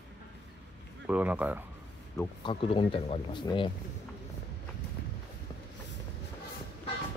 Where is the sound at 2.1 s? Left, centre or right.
Left.